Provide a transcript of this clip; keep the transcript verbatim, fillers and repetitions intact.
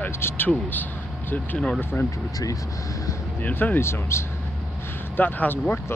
Just tools to, in order for him to retrieve the Infinity Stones. That hasn't worked.